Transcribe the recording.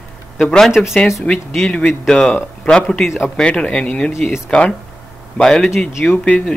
The branch of science which deal with the properties of matter and energy is called biology, geophysics,